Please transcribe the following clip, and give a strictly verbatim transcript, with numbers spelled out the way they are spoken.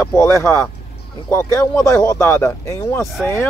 Apolo errar em qualquer uma das rodadas, em uma senha.